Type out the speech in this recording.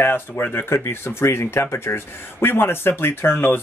Past where there could be some freezing temperatures. We want to simply turn those